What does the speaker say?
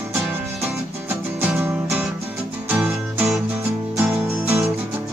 (no speech)